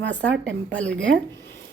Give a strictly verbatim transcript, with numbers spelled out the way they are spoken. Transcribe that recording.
ಟೆಂಪಲ್ಗೆ.